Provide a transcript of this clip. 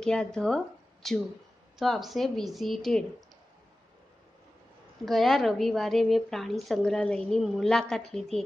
જગ્યા the zoo, તો આવશે વિઝિટેડ. ગયા રવિવારે મેં પ્રાણી સંગ્રહાલયની મુલાકાત લીધી.